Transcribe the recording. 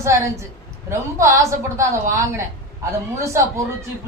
இருந்துச்சு. ரொம்ப ஆசைப்பட்டு தான் அதை வாங்கினேன். அதை முழுசா பொறிச்சு.